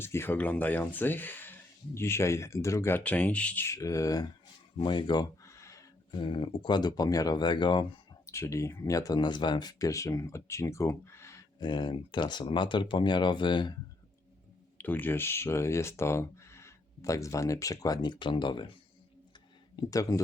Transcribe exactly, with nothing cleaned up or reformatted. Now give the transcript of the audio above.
Wszystkich oglądających. Dzisiaj druga część y, mojego y, układu pomiarowego, czyli ja to nazwałem w pierwszym odcinku y, transformator pomiarowy, tudzież jest to tak zwany przekładnik prądowy. I to.